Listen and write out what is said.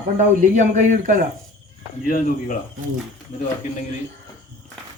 അപ്പം ഉണ്ടാവും, ഇല്ലെങ്കിൽ നമുക്ക് അതിന് എടുക്കാലോ. 5 കിലോ തൂക്കിക്കളാം. എന്നിട്ട് ബാക്കിയുണ്ടെങ്കിൽ.